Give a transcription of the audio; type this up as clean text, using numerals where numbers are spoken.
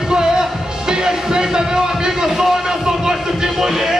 Qual é? Me respeita, meu amigo, eu sou homem, eu só gosto de mulher.